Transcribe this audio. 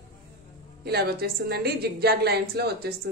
ఇలాగ వచ్చేస్తుందండి, zigzag lines లో వచ్చేస్తుంది.